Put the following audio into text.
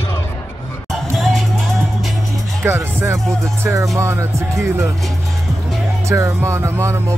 Gotta sample the Teremana tequila. Teremana Manamo.